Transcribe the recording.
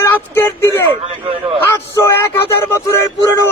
আজকের দিনে 800-1000 বছরের পুরনো।